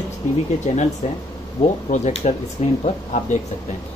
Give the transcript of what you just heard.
TV के channels हैं वो प्रोजेक्टर स्क्रीन पर आप देख सकते हैं।